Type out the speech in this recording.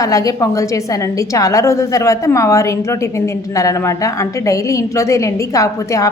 అలాగే పొంగల్ చేశానండి. చాలా రోజుల తర్వాత మా వారు ఇంట్లో టిఫిన్ తింటున్నారనమాట. అంటే డైలీ ఇంట్లోదేలేండి, కాకపోతే.